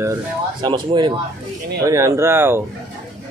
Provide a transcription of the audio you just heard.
Sama semua ini, Bang. Oh, ini Andrau.